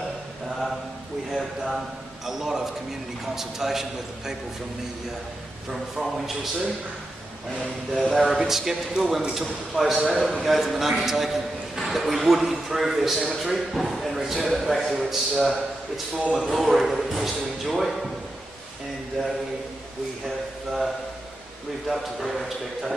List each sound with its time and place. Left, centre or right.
1.3 s a man's voice: centre
5.7 s a man's voice: centre
8.0 s a man's voice: centre
21.8 s a man's voice: centre